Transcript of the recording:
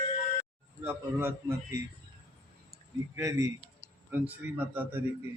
પૂરા પર્વતમાંથી નીકળેલી કંસરી માતા તરીકે.